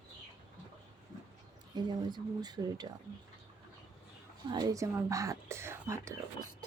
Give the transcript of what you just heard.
এই যে আমার মুসুরি ডাল, আর এই যে আমার ভাতের অবস্থা।